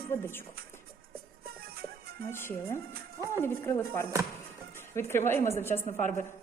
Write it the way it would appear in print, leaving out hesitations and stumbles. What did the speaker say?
Водичку. Мочили. О, не відкрили фарби. Відкриваємо завчасно фарби.